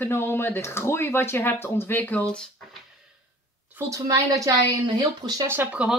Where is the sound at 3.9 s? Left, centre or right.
Right.